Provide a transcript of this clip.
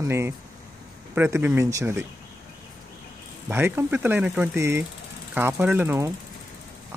ప్రతిబింబించినది. భయకంపితులైనటువంటి కాపరులను.